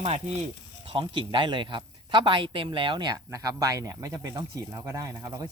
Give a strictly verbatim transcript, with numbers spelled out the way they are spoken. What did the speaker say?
มาที่ท้องกิ่งได้เลยครับ ถ้าใบเต็มแล้วเนี่ยนะครับใบเนี่ยไม่จำเป็นต้องฉีดแล้วก็ได้นะครับเราก็